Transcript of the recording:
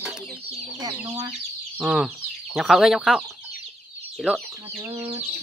แซ่บนัว ยับเข้าเอ้ย ยับเข้า กินโลด มาเถิด